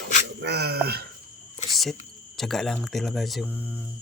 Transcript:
Na. Pusit. Tiyaga lang talaga yung.